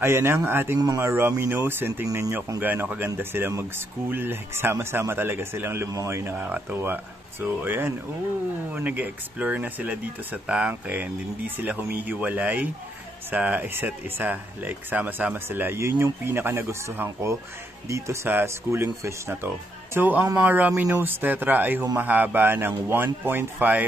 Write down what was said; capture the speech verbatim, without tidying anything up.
Ayan ang ating mga Rummy Nose and tingnan nyo kung gaano kaganda sila mag-school. Like, sama-sama talaga silang lumangoy, nakakatuwa. So, ayan, ooh, nag-explore na sila dito sa tank and hindi sila humihiwalay sa isa't isa. Like, sama-sama sila. Yun yung pinaka nagustuhan ko dito sa schooling fish na to. So, ang mga Rummy Nose Tetra ay humahaba ng one point five.